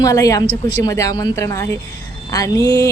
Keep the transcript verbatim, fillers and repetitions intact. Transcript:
तुम्हालाही आमच्या खुशीमध्ये आमंत्रण आहे. आणि.